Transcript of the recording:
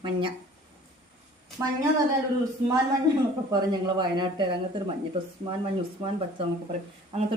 മഞ്ഞ. മഞ്ഞ എന്ന് പറഞ്ഞാൽ ഒരു ഉസ്മാൻ മഞ്ഞ എന്നൊക്കെ പറയും ഞങ്ങൾ വയനാട്ടുകാർ. അങ്ങനത്തെ ഒരു മഞ്ഞ, ഉസ്മാൻ മഞ്ഞ, ഉസ്മാൻ പച്ച എന്നൊക്കെ പറയും. അങ്ങനത്തെ.